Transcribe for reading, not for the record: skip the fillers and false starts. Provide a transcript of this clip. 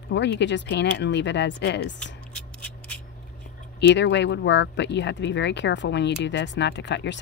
Or you could just paint it and leave it as is. Either way would work, but you have to be very careful when you do this not to cut yourself.